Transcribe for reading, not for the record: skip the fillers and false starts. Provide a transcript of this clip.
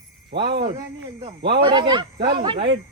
Wow. सगळ्यांनी एकदम. Wow, एक एक. चल, राईट.